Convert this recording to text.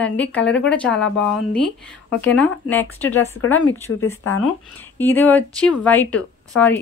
అండి. కలర్ కూడా చాలా బాగుంది. ఓకేనా? నెక్స్ట్ డ్రెస్ కూడా మీకు చూపిస్తాను. ఇది వచ్చి వైట్, సారీ.